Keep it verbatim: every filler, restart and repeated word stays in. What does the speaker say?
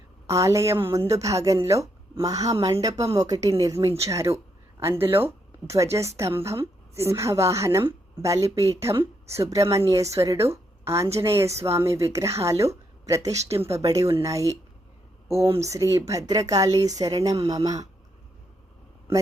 ఆలయం ముందు భాగంలో మహామండపం ఒకటి నిర్మించారు. అందులో ధ్వజస్తంభం, సింహవాహనం, బలిపీఠం, సుబ్రహ్మణ్యేశ్వరుడు, ఆంజనేయస్వామి విగ్రహాలు ప్రతిష్ఠింపబడి ఉన్నాయి. ఓం శ్రీ భద్రకాళీ శరణం మమ.